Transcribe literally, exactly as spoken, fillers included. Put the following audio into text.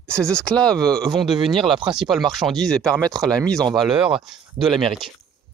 Ces esclaves vont devenir la principale marchandise et permettre la mise en valeur de l'Amérique.